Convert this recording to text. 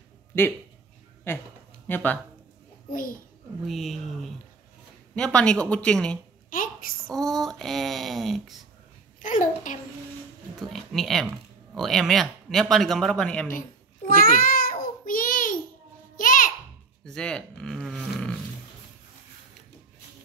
Dip. Ini apa? W. Wih. Ini apa nih kok kucing nih? X. Oh, X. Kalau M. Itu ini M. Oh, M ya. Ini apa nih, gambar apa nih M nih? Y. Y. Z. Z.